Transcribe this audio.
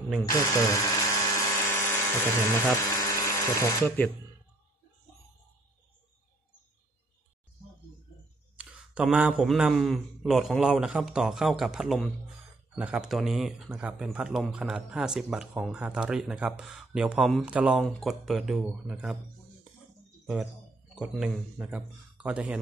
1เพื่อเปิด เราจะเห็นนะครับ กด 6 เพื่อปิด ต่อมาผมนำโหลดของเรานะครับ ต่อเข้ากับพัดลม นะครับ ตัวนี้นะครับเป็นพัดลมขนาด 50 วัตต์ของฮาตารินะครับ เดี๋ยวผมจะลองกดเปิดดูนะครับ เปิดกด 1 นะครับ ก็จะเห็น